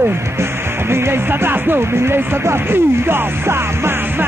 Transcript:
No miréis atrás, no miréis atrás, iros a mamá.